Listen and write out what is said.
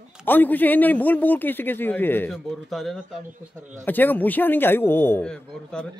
아니, 글쎄 옛날에 뭘 먹을 게 있었겠어요, 여기. 그렇죠. 모루다래나 따먹고 살으라고. 아, 제가 무시하는 게 아니고. 예, 모루다래.